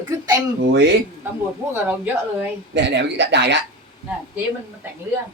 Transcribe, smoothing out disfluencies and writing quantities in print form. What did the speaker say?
ขึ้นเต็ม โอ้ย ตำรวจพูดกับเราเยอะเลย เนี่ยเมื่อกี้ด่าอีกแล้ว น่ะเจ๊มันแต่งเรื่อง